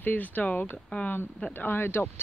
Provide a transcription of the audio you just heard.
This dog that I adopted.